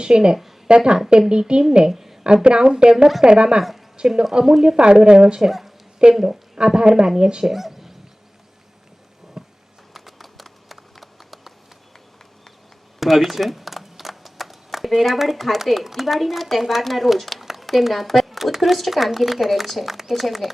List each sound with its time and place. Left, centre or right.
0.0 s speech: centre
1.9 s a woman's voice: centre
2.2 s speech: right
3.6 s a woman's voice: centre
3.9 s speech: centre
5.5 s speech: centre; by 7.4 s right
7.4 s a sound: centre
9.4 s a sound: centre
9.9 s a sound: centre
13.0 s speech: centre